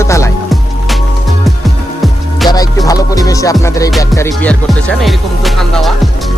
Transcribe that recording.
তলায়। যারা একটু ভালো পরিবেশে আপনাদের এই ব্যাগটা রিপেয়ার করতে চান, এরকম দোকান দেওয়া।